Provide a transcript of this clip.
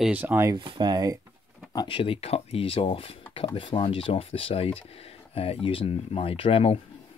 Is I've actually cut these off, cut the flanges off the side using my Dremel.